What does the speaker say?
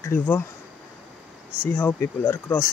River. See how people are crossing.